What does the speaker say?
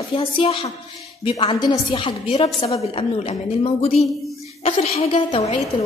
فيها سياحة، بيبقى عندنا سياحة كبيرة بسبب الأمن والأمان الموجودين. آخر حاجة توعية.